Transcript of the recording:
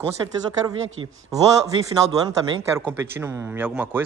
Com certeza eu quero vir aqui. Vou vir final do ano também, quero competir em alguma coisa.